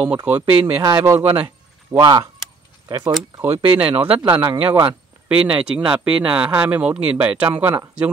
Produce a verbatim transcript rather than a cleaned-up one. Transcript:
Một khối pin mười hai vôn các bạn này. Wow, cái khối, khối pin này nó rất là nặng nha các bạn. Pin này chính là pin là hai mươi mốt nghìn bảy trăm các bạn ạ. Dung.